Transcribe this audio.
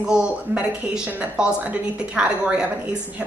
Medication that falls underneath the category of an ACE inhibitor.